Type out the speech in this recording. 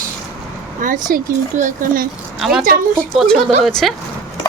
আছে কিন্তু এখানে। আমার তো খুব পছন্দ হয়েছে।